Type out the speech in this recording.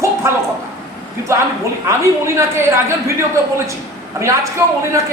খুব ভালো কথা। কিন্তু আমি মলিনাকে এর আগের ভিডিওতে বলেছি, আমি আজকেও মলিনাকে।